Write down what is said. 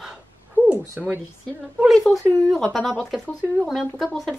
Ouh, ce mot est difficile. Pour les chaussures, pas n'importe quelle chaussure, mais en tout cas pour celle